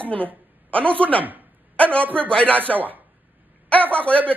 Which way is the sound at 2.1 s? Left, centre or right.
Left.